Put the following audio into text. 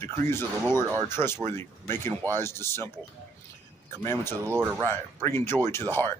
Decrees of the Lord are trustworthy, making wise the simple. The commandments of the Lord are right, bringing joy to the heart.